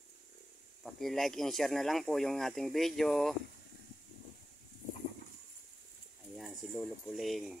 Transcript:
Paki-like and share na lang po yung ating video. Ayan, si Lolo Puling.